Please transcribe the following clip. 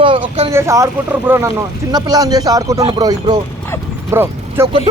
ఒక్కరిని చేసి ఆడుకుంటారు బ్రో, నన్ను చిన్న పిల్లని చేసి ఆడుకుంటుండు బ్రో. ఈ బ్రో బ్రో కొంచెం.